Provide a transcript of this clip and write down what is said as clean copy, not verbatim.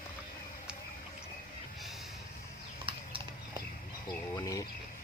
โอ้โหวันนี้